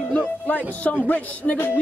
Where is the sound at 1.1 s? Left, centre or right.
Left.